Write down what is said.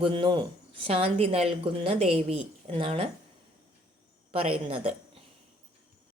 ശാന്തി നൽകുന്ന ദേവി എന്നാണ് പറയുന്നത്.